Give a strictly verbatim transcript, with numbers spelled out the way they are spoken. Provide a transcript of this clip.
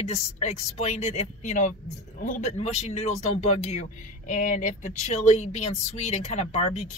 Just explained it. If, you know, a little bit mushy noodles don't bug you, and if the chili being sweet and kind of barbecue.